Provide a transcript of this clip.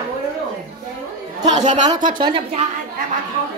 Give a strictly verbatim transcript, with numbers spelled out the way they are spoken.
Thọ sửa báo nó thọ sửa nhập cha em ăn.